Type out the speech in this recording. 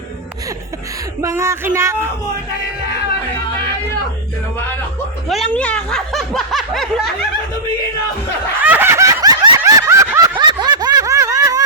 Mga kina... Tinamaan ako. Walang yakap! Tumingin ako!